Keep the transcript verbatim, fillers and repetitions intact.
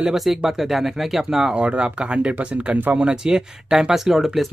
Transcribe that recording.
बस एक बात का ध्यान रखना है कि अपना ऑर्डर आपका hundred percent confirm होना चाहिए। टाइम पास के लिए ऑर्डर प्लेस।